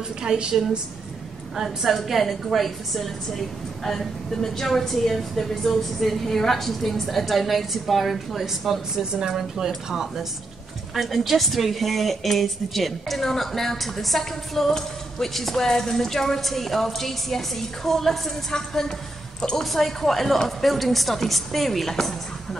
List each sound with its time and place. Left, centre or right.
0.2 s speech: centre
1.6 s a woman's voice: centre